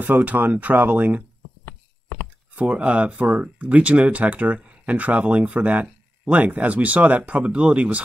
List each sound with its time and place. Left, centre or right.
0.0 s speech: right
2.5 s speech: right